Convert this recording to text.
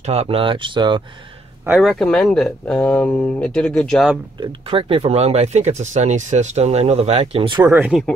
Top notch. So I recommend it. It did a good job. Correct me if I'm wrong, but I think it's a Sunny system. I know the vacuums were anyway.